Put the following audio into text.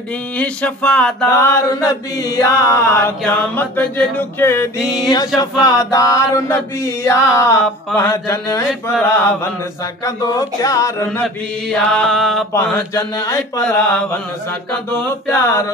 ڏينهن شفادار نبي آ، قيامت جي ڏکي ڏينهن شفادار نبي آ، پنهنجن ۽ پراون سان ڪندو پيار نبي آ، پنهنجن ۽ پراون سان ڪندو پيار.